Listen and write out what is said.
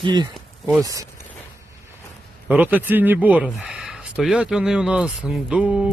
Ось ротаційні борони. Стоять вони у нас.